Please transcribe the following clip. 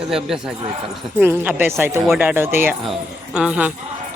ಅದೇ ಅಭ್ಯಾಸ ಆಗಿ ಹೋಯ್ತಲ್ಲ. ಅಭ್ಯಾಸ ಆಯಿತು ಓಡಾಡೋದೇ. ಹೌದು. ಹಾಂ ಹಾಂ.